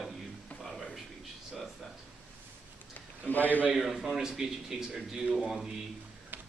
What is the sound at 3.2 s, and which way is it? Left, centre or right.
Speech, left.